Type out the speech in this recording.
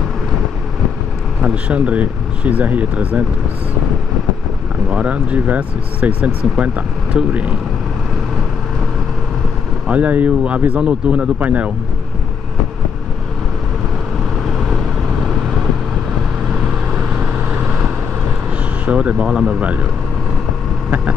Alexandre XRE 300. Agora de Versys 650 Touring. Olha aí a visão noturna do painel. Show de bola, meu velho.